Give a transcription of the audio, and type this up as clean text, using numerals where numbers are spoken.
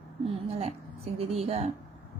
นั่นแหละ สิ่งดีๆก็